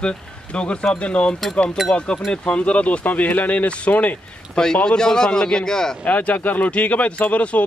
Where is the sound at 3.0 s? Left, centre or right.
Left.